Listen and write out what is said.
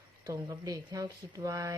ตรงกับเลขที่เราคิดไว้